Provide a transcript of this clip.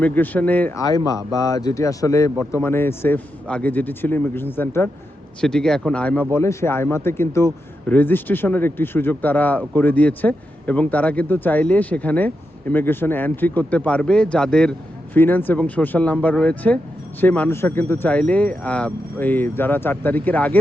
ইমিগ্রেশনের আইমা বা যেটি আসলে বর্তমানে সেফ, আগে যেটি ছিল ইমিগ্রেশন সেন্টার সেটিকে এখন আইমা বলে। সে আইমাতে কিন্তু রেজিস্ট্রেশনের একটি সুযোগ তারা করে দিয়েছে এবং তারা কিন্তু চাইলে সেখানে ইমিগ্রেশনে এন্ট্রি করতে পারবে। যাদের ফিনান্স এবং সোশ্যাল নাম্বার রয়েছে সেই মানুষরা কিন্তু চাইলে এই যারা 4 তারিখের আগে।